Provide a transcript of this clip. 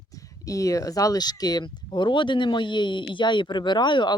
І залишки городини моєї, і я її прибираю.